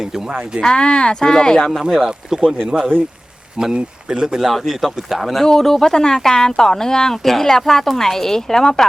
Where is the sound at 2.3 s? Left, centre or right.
Centre.